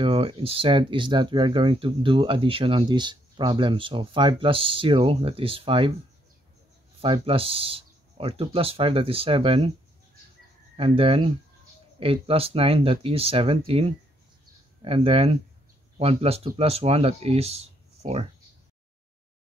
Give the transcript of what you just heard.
So instead is that we are going to do addition on this problem. So 5 plus 0, that is 5. 5 plus or 2 plus 5, that is 7. And then 8 plus 9, that is 17. And then 1 plus 2 plus 1, that is 4.